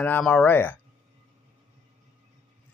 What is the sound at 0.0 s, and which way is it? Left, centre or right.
Speech, centre.